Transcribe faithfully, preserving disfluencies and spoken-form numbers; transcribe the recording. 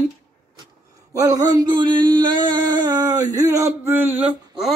والحمد لله رب العالمين.